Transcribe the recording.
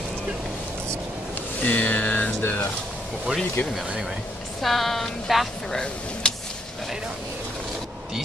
And what are you giving them anyway? Some bathrobes that I don't need.